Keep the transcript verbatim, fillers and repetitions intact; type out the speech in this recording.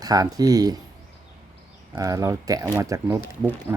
ฐานที่ เราแกะออกมาจากโน้ตบุ๊กนะ